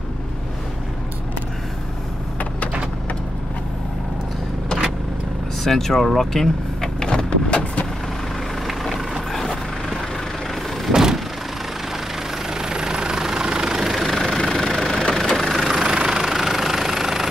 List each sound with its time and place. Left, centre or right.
5.6 s vehicle: centre; by 7.8 s left
9.3 s vehicle: centre
10.9 s vehicle: centre
12.4 s vehicle: centre
14.0 s vehicle: centre
15.6 s vehicle: centre